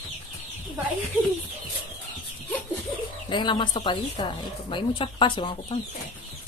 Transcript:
Déjenla más topadita. Hay mucho espacio, van ocupando.